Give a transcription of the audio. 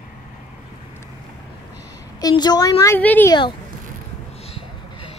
Enjoy my video.